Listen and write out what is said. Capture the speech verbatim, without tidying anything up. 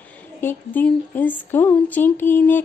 एक दिन इसको चींटी ने।